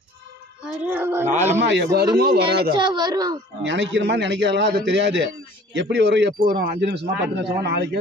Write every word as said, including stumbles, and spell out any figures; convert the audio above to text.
வரும். அம்மா, வருமோ வராதா? நினைச்சா வரும். நினைக்கிறோமா நினைக்கிறாளா அது தெரியாது. எப்படி வரும், எப்போ வரும், அஞ்சு நிமிஷமா பத்து நிமிஷமா நாளைக்கு.